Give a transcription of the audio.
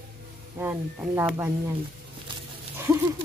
Yan, panlaban yan.